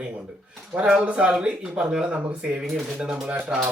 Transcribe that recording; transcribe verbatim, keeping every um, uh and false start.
കൊണ്ട്. ഒരാളുടെ സാലറി ഈ പറഞ്ഞ പോലെ നമുക്ക് സേവിങ്ങും പിന്നെ നമ്മളെ ട്രാവൽ.